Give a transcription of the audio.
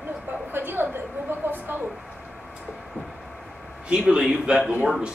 Ну, уходила глубоко в скалу. He believed that the Lord was